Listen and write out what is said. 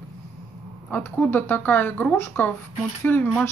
Откуда такая игрушка в мультфильме?